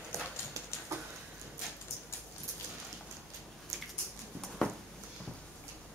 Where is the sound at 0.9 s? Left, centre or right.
Right.